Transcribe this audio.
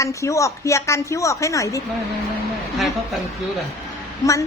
กันคิ้วออกเฮียกันคิ้วออกให้หน่อยดิ ไม่ไม่ไม่ไม่ใครเขากันคิ้วล่ะ มัน